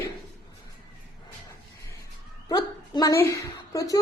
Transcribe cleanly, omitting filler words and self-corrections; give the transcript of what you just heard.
মানে প্রচুর।